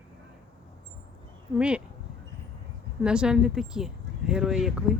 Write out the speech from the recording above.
Ми, на жаль, не такі герої, як ви.